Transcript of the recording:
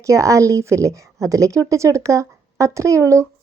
ആ ലീഫില്ലേ, അതിലേക്ക് ഒട്ടിച്ചു കൊടുക്കുക. അത്രയേ ഉള്ളൂ.